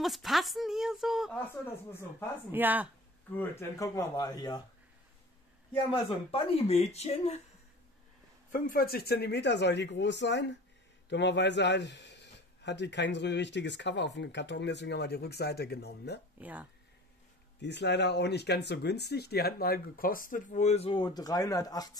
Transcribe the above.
Muss passen hier so? Ach so, das muss so passen. Ja. Gut, dann gucken wir mal hier. Hier haben wir so ein Bunny-Mädchen. 45 cm soll die groß sein. Dummerweise halt hat die kein so richtiges Cover auf dem Karton, deswegen haben wir die Rückseite genommen, ne? Ja. Die ist leider auch nicht ganz so günstig. Die hat mal gekostet wohl so 380.